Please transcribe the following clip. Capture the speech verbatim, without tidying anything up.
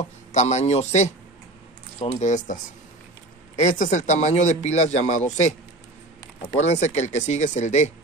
Tamaño C. Son de estas. Este es el tamaño de pilas llamado C. Acuérdense que el que sigue es el D.